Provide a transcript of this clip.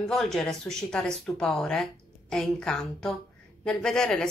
Coinvolgere e suscitare stupore e incanto nel vedere le